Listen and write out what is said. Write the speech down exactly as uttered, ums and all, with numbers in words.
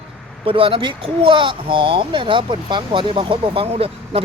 เปิดว่าน้ำพริกคั่วหอมเนี่ยครับเปิดฟังพอดีบางคนบ่ฟังเรื่องน้ำ